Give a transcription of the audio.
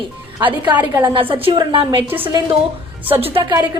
ಅಧಿಕಾರಿಗಳನ್ನ, ಸಚಿವರನ್ನ ಮೆಚ್ಚಿಸಲೆಂದು ಸ್ವಚ್ಛತಾ ಕಾರ್ಯಕ್ರಮ.